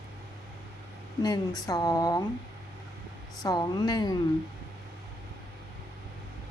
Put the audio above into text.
12 21